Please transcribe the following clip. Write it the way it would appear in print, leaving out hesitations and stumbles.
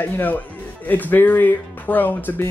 You know, it's very prone to being